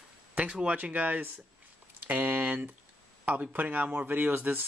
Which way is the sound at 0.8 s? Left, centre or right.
Right.